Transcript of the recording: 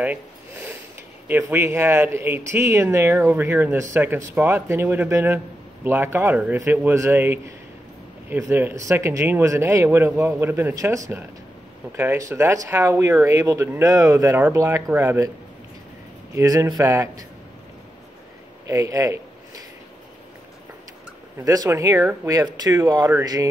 Okay. If we had a T in there over here in this second spot, then it would have been a black otter. If the second gene was an A, it would have been a chestnut. Okay, so that's how we are able to know that our black rabbit is in fact AA. This one here, we have two otter genes.